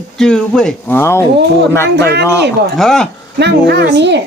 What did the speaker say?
จื่อเว้ย เอ้า ปู่นัดไว้เนาะ นั่งท่านี้บ่ ฮะ นั่งท่านี้